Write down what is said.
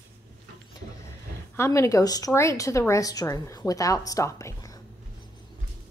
I'm going to go straight to the restroom without stopping.